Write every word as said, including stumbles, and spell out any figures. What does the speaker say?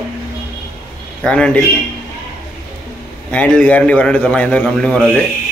Can handle handle guarantee warranty தரலாம், எந்த ஒரு கம்ப்ளைண்ட்டும் வராது.